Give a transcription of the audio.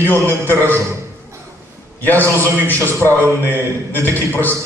Мільйонним тиражом. Я зрозумів, що справи не такі прості.